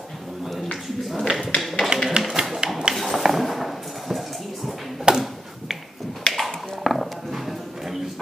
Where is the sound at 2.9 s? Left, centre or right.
Centre.